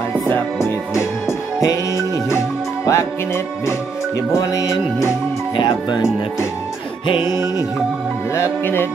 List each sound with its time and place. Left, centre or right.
1.6 s music: left
4.4 s music: left
5.6 s speech: left
7.2 s music: right
8.4 s music: left